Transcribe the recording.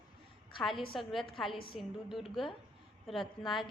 खाली सगळ्यात खाली सिंधुदुर्ग, रत्नागिरी.